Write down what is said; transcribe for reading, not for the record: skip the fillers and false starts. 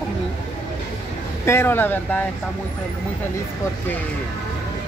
Pero la verdad está muy, muy feliz porque